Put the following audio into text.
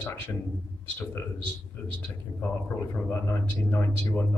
Action stuff that has taken part probably from about 1991,